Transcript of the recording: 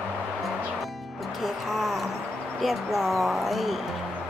โอเคค่ะ เรียบร้อย